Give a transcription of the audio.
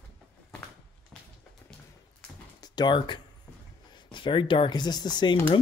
It's dark. It's very dark. Is this the same room?